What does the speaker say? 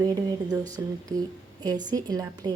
వేడి వేడి దోశలకి వేసి ఇలా ప్లేట్.